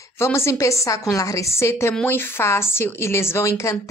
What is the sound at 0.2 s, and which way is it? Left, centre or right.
A woman's voice, left.